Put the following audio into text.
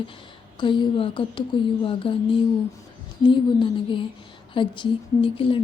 ಕತ್ತು ಕೊಯ್ಯುವಾಗ ನೀವು ನನಗೆ ಅಜ್ಜಿ. ನಿಖಿಲ್.